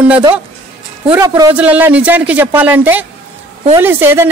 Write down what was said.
ఉన్నదో పూర్వపు రోజులలో నిజానికి చెప్పాలంటే పోలీస్ ఏదైనా.